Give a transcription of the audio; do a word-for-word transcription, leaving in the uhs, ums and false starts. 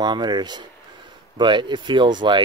Kilometers, but it feels like.